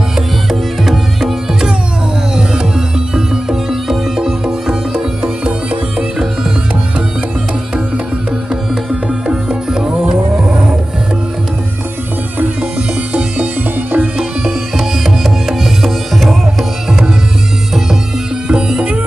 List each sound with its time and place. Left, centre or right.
0.5 s music: centre
3.2 s music: centre
9.3 s music: centre
12.7 s music: right
14.8 s music: centre
18.5 s music: right